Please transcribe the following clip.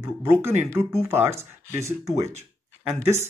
broken into two parts, this is 2H, and this